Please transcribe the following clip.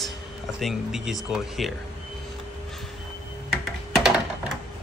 I think these go here.